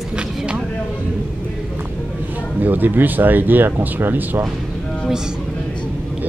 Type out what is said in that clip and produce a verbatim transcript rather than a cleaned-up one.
Serait différent. Mais au début, ça a aidé à construire l'histoire. Oui. Et